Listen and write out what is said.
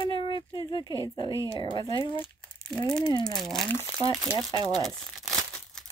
Gonna rip this. Okay, it's over here. Was I looking in the wrong spot? Yep, I was.